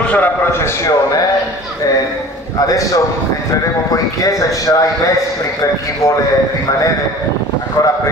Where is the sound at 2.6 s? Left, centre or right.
Left.